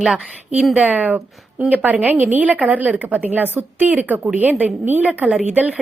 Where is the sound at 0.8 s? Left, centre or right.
Right.